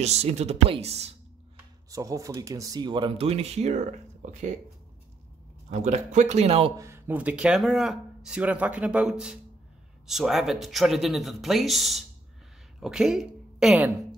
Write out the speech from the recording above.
Into the place. So hopefully you can see what I'm doing here. Okay. I'm gonna quickly now move the camera, see what I'm talking about. So I have it threaded into the place. Okay. And